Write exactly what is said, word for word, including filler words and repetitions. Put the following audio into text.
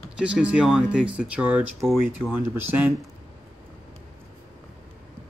Just gonna see how long it takes to charge fully to a hundred percent.